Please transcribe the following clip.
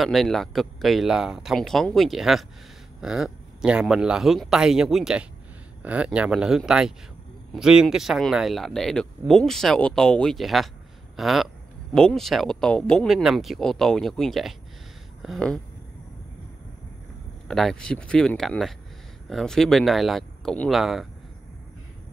Nên là cực kỳ là thông thoáng quý anh chị ha. Đó. Nhà mình là hướng Tây nha quý anh chị. Đó, nhà mình là hướng Tây. Riêng cái sân này là để được 4 xe ô tô quý anh chị ha. Đó, 4 xe ô tô, 4 đến 5 chiếc ô tô nha quý anh chị. Đó. Ở đây phía bên cạnh này, phía bên này là cũng là.